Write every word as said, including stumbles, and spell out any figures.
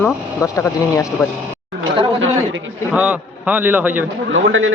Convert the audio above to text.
দশ টাকার জিনিস নিয়ে আসতে পারি। হ্যাঁ হ্যাঁ, লীলা হয়ে যাবে। লবণটা।